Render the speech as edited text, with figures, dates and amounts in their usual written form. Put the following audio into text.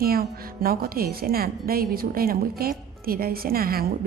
Theo nó có thể sẽ là đây, ví dụ đây là mũi kép thì đây sẽ là hàng mũi.